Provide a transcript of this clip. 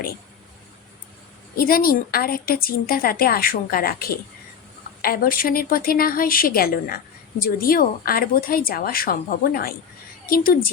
ইদানীং আর একটা চিন্তা তাতে আশঙ্কা রাখে। অ্যাবর্শনের পথে না হয় সে গেল না, যদিও আর বোধহয় যাওয়া সম্ভবও নয়, কিন্তু।